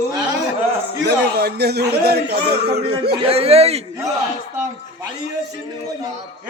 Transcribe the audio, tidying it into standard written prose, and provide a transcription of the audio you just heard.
దాని వన్య చూడు, దాని కథ చూడు. ఏయ్. పని చేసింది.